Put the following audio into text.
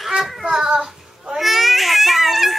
Ako.